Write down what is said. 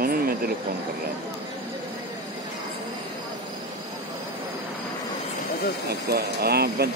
म्हणून मैं तुला फोन कर रहा था. हाँ.